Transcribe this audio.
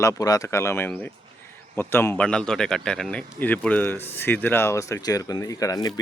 చాలా పురాతకాలమైంది. మొత్తం బండలతోటే కట్టారండి. ఇది ఇప్పుడు శిథిల అవస్థకు చేరుకుంది. ఇక్కడ అన్ని.